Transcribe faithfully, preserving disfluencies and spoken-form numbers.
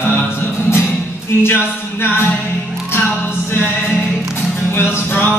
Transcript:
Of me. Just tonight, I will say, and we'll.